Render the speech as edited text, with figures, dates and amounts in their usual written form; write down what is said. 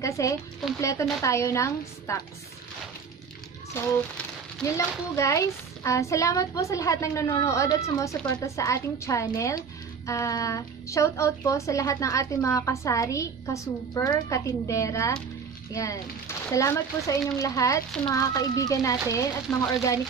Kasi kumpleto na tayo ng stocks. So, yun lang po guys. Salamat po sa lahat ng nanonood at sumusuporta sa ating channel. Shout out po sa lahat ng ating mga kasari, kasuper, katindera. Yan. Salamat po sa inyong lahat, sa mga kaibigan natin at mga organic